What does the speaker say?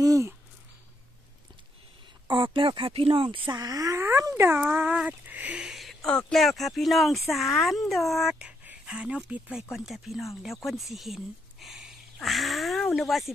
นี่ ออกแล้วค่ะพี่น้อง สามดอก ออกแล้วค่ะพี่น้อง สามดอก หาแนวปิดไว้ก่อนจ้ะพี่น้อง เดี๋ยวคนสิเห็น อ้าว นึกว่าสิ